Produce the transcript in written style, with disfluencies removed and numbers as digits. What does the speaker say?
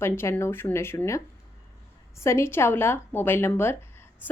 9500. Sunny Chawla, mobile number.